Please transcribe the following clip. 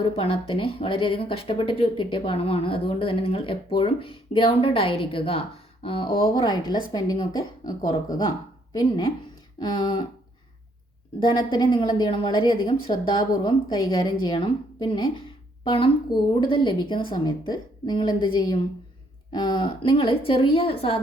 ഒരു പണത്തിന് വളരെയധികം കഷ്ടപ്പെട്ടിട്ട് കിട്ടിയ പണമാണ്. അതുകൊണ്ട് തന്നെ നിങ്ങൾ എപ്പോഴും ഗ്രൗണ്ടഡ് ആയിരിക്കുക, ഓവറായിട്ടുള്ള സ്പെൻഡിങ്ങൊക്കെ കുറക്കുക. പിന്നെ ധനത്തിനെ നിങ്ങൾ എന്ത് ചെയ്യണം? വളരെയധികം ശ്രദ്ധാപൂർവം കൈകാര്യം ചെയ്യണം. പിന്നെ പണം കൂടുതൽ ലഭിക്കുന്ന സമയത്ത് നിങ്ങൾ എന്ത് ചെയ്യും? നിങ്ങൾ ചെറിയ